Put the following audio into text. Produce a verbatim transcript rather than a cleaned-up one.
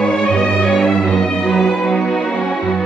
(no speech)